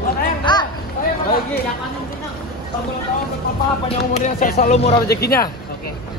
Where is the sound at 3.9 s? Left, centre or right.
Left.